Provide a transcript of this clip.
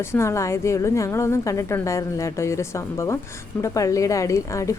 കുറച്ച് നാളായതേ ഉള്ളൂ, ഞങ്ങളൊന്നും കണ്ടിട്ടുണ്ടായിരുന്നില്ല കേട്ടോ ഈ ഒരു സംഭവം. നമ്മുടെ പള്ളിയുടെ അടി